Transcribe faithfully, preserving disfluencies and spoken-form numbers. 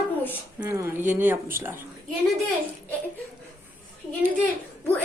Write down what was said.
Yokmuş. Hmm, yeni yapmışlar. Yeni değil. E, yeni değil. Bu.